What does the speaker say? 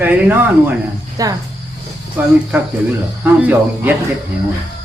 ใจเนาะนวลน่ะ จ้ะ ว่ามันคักเสียอยู่เหรอห้างเสี่ยวเย็ดเย็ดให้หมด